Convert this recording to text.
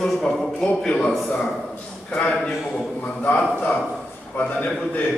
Izložba poklopila sa krajem njegovog mandata, pa da ne bude.